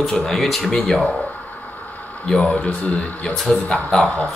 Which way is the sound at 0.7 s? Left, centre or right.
Centre.